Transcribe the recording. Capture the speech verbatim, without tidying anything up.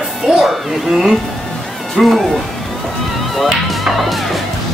Four. Mm-hmm. Two. One.